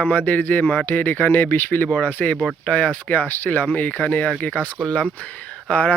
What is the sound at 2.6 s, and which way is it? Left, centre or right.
Speech, left.